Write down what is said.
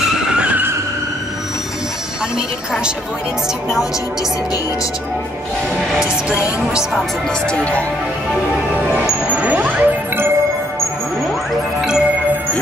Automated crash avoidance technology disengaged. Displaying responsiveness data.